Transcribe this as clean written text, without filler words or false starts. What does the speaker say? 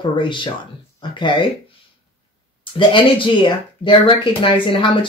Operation, okay? The energy, they're recognizing how much.